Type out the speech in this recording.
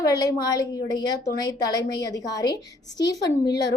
வெள்ளை மாளிகையுடைய துணை தலைமை அதிகாரி ஸ்டீஃபன் மில்லரும்.